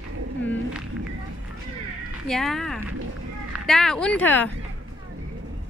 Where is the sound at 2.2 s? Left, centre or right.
Centre.